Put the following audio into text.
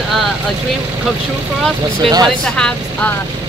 A dream come true for us. We've been wanting to have.